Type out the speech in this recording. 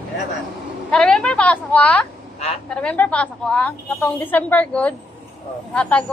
Ka-remember pa ka sa kuha? Ha? Ka-remember pa ka sa kuha? Katong December good. Oh. Hatag.